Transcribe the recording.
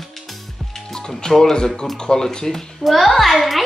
These controllers are good quality. Whoa, I like.